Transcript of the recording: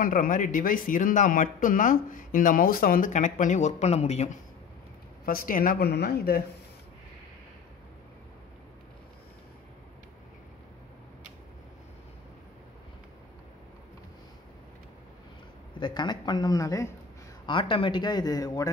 பண்ணுற மாதிரி டிவைஸ் இருந்தால் மட்டும்தான் இந்த மவுஸை வந்து கனெக்ட் பண்ணி ஒர்க் பண்ண முடியும். ஃபஸ்ட்டு என்ன பண்ணணும்னா இதை கனெக்ட் பண்ணோம்னாலே ஆட்டோமேட்டிக்காக இது உடனே.